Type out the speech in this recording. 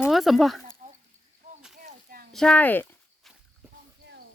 สมพอ ใช่